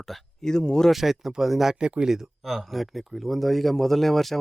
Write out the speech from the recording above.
ಇದು 3 ವರ್ಷ ಆಯ್ತನಪ್ಪ, ನಾಲ್ಕನೇ ಕುಯ್ಲು ಇದು. ನಾಲ್ಕನೇ ಕುಯ್ಲು. ಒಂದು ಈಗ ಮೊದಲನೇ ವರ್ಷ.